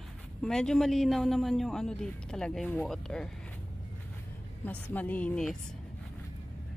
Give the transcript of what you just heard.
Medyo malinaw naman yung ano dito talaga, yung water. Mas malinis.